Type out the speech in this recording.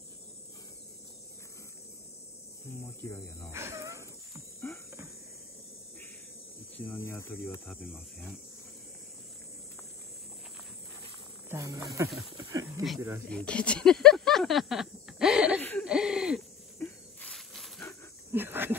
ほんま嫌いやな。うちの鶏は食べません。残念。ケチらしい。ケチ。